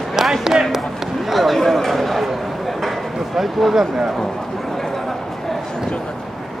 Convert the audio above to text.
ナイス。いいよ、いいよ。最高じゃんね。